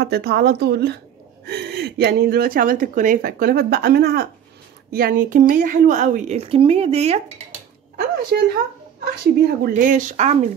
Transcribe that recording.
حطيتها على طول. يعني دلوقتي عملت الكنافه، الكنافه اتبقى منها يعني كمية حلوة قوي. الكمية ديت أنا هشيلها احشي بيها جلاش، اعمل.